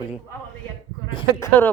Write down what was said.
Плавали, як кораблі. Як.